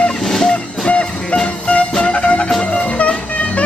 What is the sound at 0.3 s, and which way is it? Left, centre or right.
Train, centre.